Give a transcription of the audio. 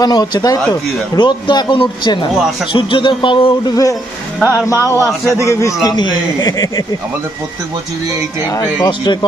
হচ্ছে, তাই তো? রোদ তো এখন উঠছে না, সূর্যদেব কবে উঠবে? আর মাও আসছে এদিকে বৃষ্টি নিয়ে। আমাদের প্রত্যেক বছরই এই টাইমটা কষ্ট।